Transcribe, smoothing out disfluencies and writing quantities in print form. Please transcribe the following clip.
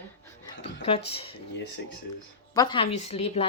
Because Year sixes. What time you sleep last?